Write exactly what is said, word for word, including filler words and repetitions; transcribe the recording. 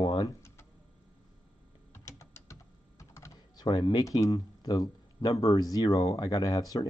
On. So when I'm making the number zero, I gotta have certain